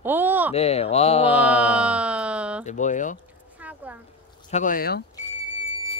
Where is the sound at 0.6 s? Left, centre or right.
Left.